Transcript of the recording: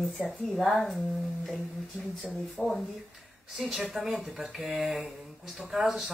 Iniziativa dell'utilizzo dei fondi? Sì, certamente, perché in questo caso.